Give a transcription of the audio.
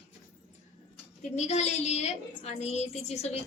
ती निघालेली आहे आणि तिची सगळी.